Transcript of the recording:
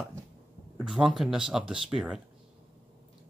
Drunkenness of the Spirit.